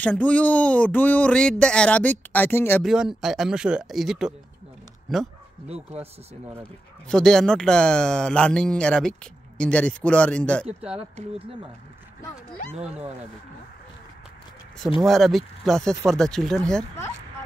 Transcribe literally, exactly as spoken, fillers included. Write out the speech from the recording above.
Do you do you read the Arabic? I think everyone. I, I'm not sure. Is it No, no. No? No classes in Arabic. So they are not uh, learning Arabic in their school or in the. Mektepte Arap tili o'tilami? No, no Arabic. So no Arabic classes for the children here.